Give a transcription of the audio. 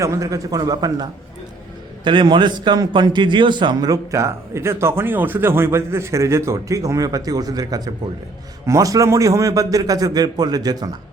আমাদের কাছে কোনো ব্যাপার না। তাহলে মলেস্কাম কন্টিজিওসাম রোগটা, এটা তখনই ওষুধে হোমিওপ্যাথিতে সেরে যেত, ঠিক হোমিওপ্যাথিক ওষুধের কাছে পড়লে। মশলা মুড়ি হোমিওপ্যাথিদের কাছে পড়লে যেত না।